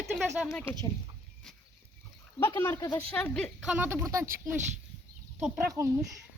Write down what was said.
Mezarına geçelim. Bakın arkadaşlar, bir kanadı buradan çıkmış. Toprak olmuş.